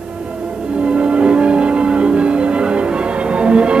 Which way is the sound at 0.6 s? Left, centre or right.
Right.